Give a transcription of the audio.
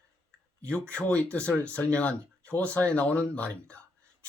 육효의 뜻을 설명한 효사에 나오는 말입니다.